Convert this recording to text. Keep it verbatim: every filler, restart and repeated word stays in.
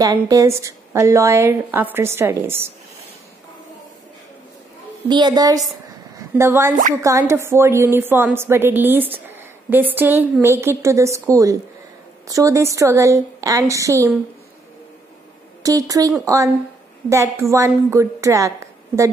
Dentist, a lawyer after studies. The others, the ones who can't afford uniforms, but at least they still make it to the school through the struggle and shame, teetering on that one good track. The